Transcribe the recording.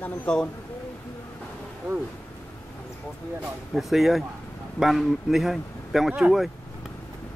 ណាមិនកូនអឺ វាស៊ីហើយបាននេះហើយពាំងមកជួហើយ។